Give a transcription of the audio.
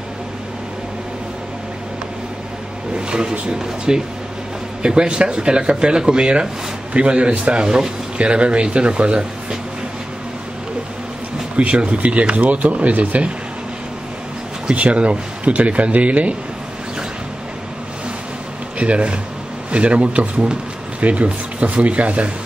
È ancora così. Sì. E questa è la cappella com'era prima del restauro, che era veramente una cosa. Qui c'erano tutti gli ex voto, vedete? Qui c'erano tutte le candele ed era molto, per esempio, tutta affumicata.